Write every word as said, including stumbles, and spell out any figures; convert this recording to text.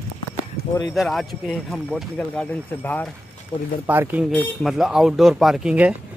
और इधर आ चुके हैं हम बॉटनिकल गार्डन से बाहर, और इधर पार्किंग है, मतलब आउटडोर पार्किंग है।